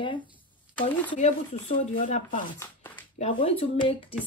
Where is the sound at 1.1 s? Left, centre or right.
Left.